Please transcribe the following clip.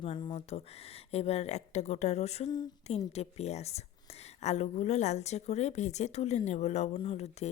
মতো। এবার একটা গোটা রসুন, 3টে পেঁয়াজ, আলুগুলো লালচে করে ভেজে তুলে নেব লবণ হলুদ দিয়ে।